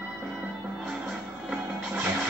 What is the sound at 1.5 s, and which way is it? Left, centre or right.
Music, right.